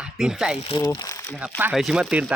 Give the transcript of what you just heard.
ตื่นใจ โอ้ นะครับ ไป ไปสิมาตื่นตา